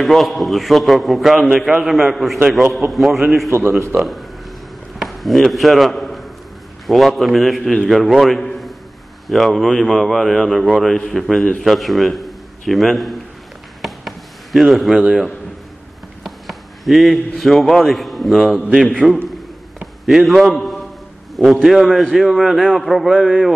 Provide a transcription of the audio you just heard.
Господ, защото ако не кажем, ако ще Господ, може нищо да не стане. Ние вчера колата ми нещо изгъргори, явно има авария нагоре, искахме да изкачаме цимент. Отидахме да я. И се обадих на Димчо, идвам, отиваме, взимаме, няма проблеми.